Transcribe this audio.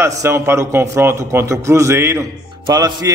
Para o confronto contra o Cruzeiro. Fala.